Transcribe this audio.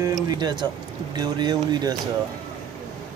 وليداتها، القوريه وليداتها.